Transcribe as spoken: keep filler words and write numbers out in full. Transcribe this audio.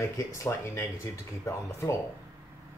Make it slightly negative to keep it on the floor.